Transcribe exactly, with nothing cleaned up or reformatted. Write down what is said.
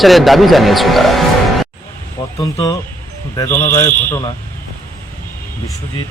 বিচারের দাবি জানিয়েছে তারা। অত্যন্ত বেদনাদায়ক ঘটনা। বিশ্বজিৎ।